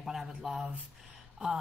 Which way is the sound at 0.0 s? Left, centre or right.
Centre.